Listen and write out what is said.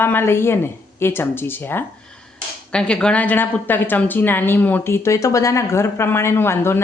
લઈએ ને એ ચમચી છે આ, કારણ કે ઘણા જણા પૂછતા કે ચમચી નાની મોટી, તો એ તો બધાના ઘર પ્રમાણેનું વાંધો ના.